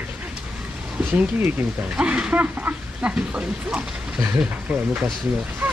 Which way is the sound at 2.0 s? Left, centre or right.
Right.